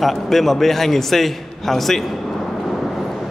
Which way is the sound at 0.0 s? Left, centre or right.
Centre.